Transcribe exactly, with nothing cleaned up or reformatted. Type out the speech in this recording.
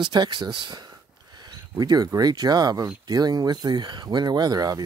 Is Texas. We do a great job of dealing with the winter weather, obviously.